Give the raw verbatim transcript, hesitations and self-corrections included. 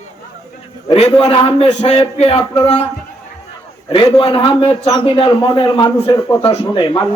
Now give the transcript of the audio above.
রেদওয়ান আহমেদ সাহেবকে আপনারা, রেদওয়ান আহমেদ চান্দিনার মনের মানুষের কথা শুনে।